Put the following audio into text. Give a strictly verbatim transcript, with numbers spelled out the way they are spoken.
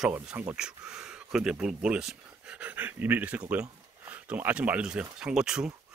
합니다. 상고추. 그런데 모르, 모르겠습니다. 이미 이렇게 생겼고요. 좀 아시면 알려주세요. 상고추.